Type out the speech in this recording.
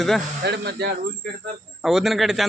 ಇದು ಉದ್ದಿನ ಕಡೆ.